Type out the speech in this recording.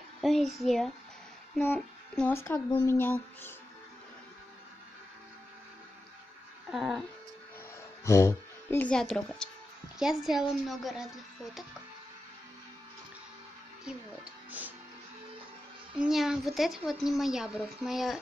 Везде. Но нос как бы у меня нельзя трогать. Я сделала много разных фоток. И вот. У меня вот это вот не моя бровь. Моя.